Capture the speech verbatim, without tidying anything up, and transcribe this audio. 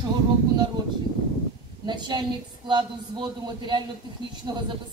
Року народження, начальник складу взводу матеріально-технічного забезпечення.